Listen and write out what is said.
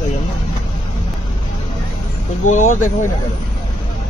कुछ बोल और देखो ही ना करे।